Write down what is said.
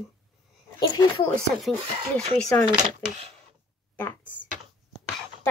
If you thought of something glittery slime or something, that's.